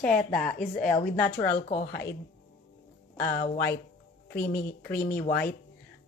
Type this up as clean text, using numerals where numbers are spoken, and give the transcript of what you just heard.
Pancetta is with natural cowhide, white, creamy white.